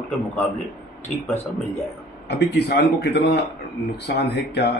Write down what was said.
के मुकाबले ठीक पैसा मिल जाएगा। अभी किसान को कितना नुकसान है, क्या?